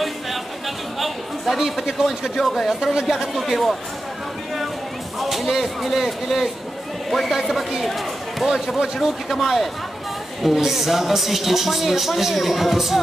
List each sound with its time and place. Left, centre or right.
0.9 s chatter: centre
1.8 s a man's voice: centre
5.2 s a man's voice: centre